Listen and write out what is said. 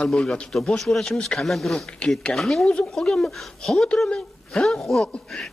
Bo'lib yotibdi. Bosh vrachimiz komandirovkaga ketgan. Men o'zim qolganman. Xavotir olmang. Ha? Xo'p.